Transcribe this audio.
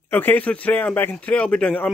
Okay, so today I'm back and today I'll be doing an